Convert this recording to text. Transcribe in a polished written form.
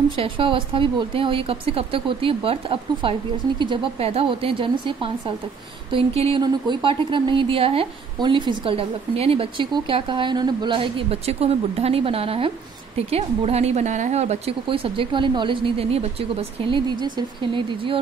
हम शैशवावस्था भी बोलते हैं। और ये कब से कब तक होती है? Birth up to 5 years, यानी कि जब आप पैदा होते हैं जन्म से 5 साल तक। तो इनके लिए उन्होंने कोई पाठ्यक्रम नहीं दिया है, only physical development. यानी बच्चे को क्या कहा है उन्होंने, बोला है कि बच्चे को हमें बुढ़ा नहीं बनाना है, ठीक है, बूढ़ा नहीं बनाना है, और बच्चे को कोई सब्जेक्ट वाली नॉलेज नहीं देनी है, बच्चे को बस खेलने दीजिए, सिर्फ खेलने दीजिए। और